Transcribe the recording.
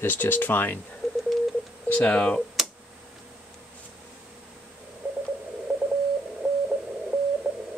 Is just fine. So.